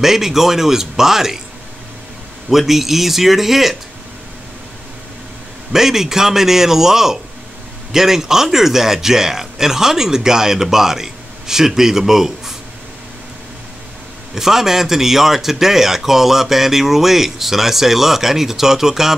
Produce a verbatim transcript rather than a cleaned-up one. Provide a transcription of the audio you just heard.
Maybe going to his body would be easier to hit. Maybe coming in low, getting under that jab and hunting the guy in the body should be the move. If I'm Anthony Yarde today, I call up Andy Ruiz and I say, look, I need to talk to a